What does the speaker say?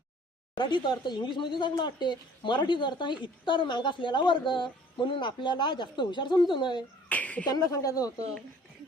मराठीत अर्थ इंग्लिशमध्ये चांगला वाटते, मराठीत अर्थ आहे इतर मागासलेला वर्ग, म्हणून आपल्याला जास्त हुशार समजू नये, हे त्यांना सांगायचं होतं.